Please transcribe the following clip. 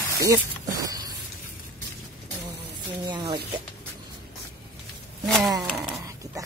Sini yang lega. Nah, kita